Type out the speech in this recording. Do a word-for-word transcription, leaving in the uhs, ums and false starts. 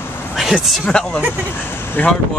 I can smell them. They're hard.